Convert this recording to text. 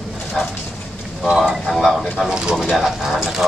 นะครับ ก็ทางเราเนี่ยก็รวบรวมพยานหลักฐานแล้วก็